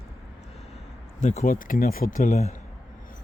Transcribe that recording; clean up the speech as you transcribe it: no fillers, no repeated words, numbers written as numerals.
Nakładki na fotele.